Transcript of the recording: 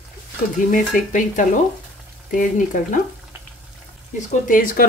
इसको धीमे सेक पे ही तलो, तेज नहीं करना। इसको तेज करो।